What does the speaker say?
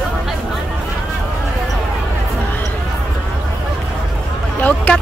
有吉。